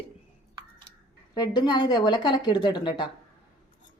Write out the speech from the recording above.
റെഡും ഞാൻ ഇതേപോലെ കലക്കിയെടുത്തിട്ടുണ്ട് കേട്ടോ.